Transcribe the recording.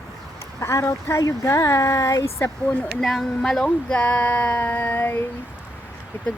Paaraw tayo guys sa puno ng malunggay. Ito.